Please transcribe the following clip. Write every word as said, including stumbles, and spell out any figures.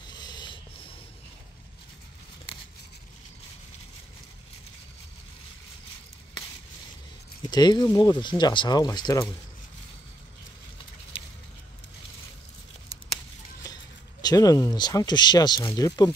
대그 먹어도 진짜 아삭하고 맛있더라고요. 저는 상추 씨앗을 한 열 번.